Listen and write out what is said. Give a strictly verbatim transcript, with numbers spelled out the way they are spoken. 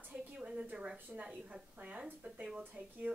Take you in the direction that you had planned, but they will take you.